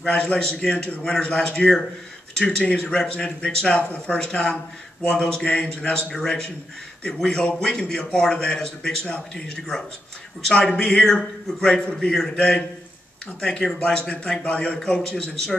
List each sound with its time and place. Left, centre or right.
0.0 s a man's voice: left
10.5 s a man's voice: centre